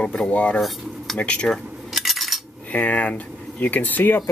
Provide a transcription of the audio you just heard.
Little bit of water mixture, and you can see up